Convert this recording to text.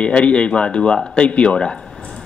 အဲ့ဒီအိမ်မှာ သူကတိတ်ပျော်တာ။